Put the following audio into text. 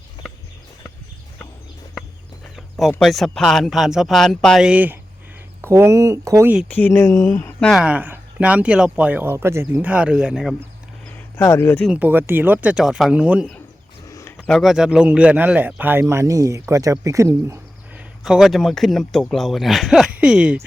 ออกไปสะพานผ่านสะพานไป โค้งโค้งอีกทีหนึ่งหน้าน้ำที่เราปล่อยออกก็จะถึงท่าเรือนะครับ ท่าเรือซึ่งปกติรถจะจอดฝั่งนู้น เราก็จะลงเรือนั้นแหละพายมานี่ก็จะไปขึ้น เขาก็จะมาขึ้นน้ำตกเรานะ